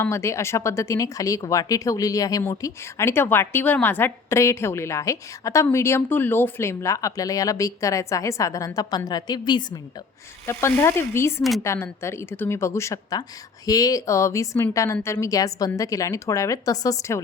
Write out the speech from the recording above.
मध्ये अशा पद्धतीने खाली एक वाटी ठेवलेली आहे मोठी आणि त्या वाटीवर माझा ट्रे ठेवलेला आहे. आता medium to low फ्लेमला आपल्याला याला बेक करायचं आहे साधारणतः 15 ते 20 मिनटं. तर 15 ते 20 मिनटानंतर इथे तुम्ही बघू शकता, हे 20 मिनटानंतर मी गॅस बंद केला आणि थोडा वेळ तसंच ठेवलं.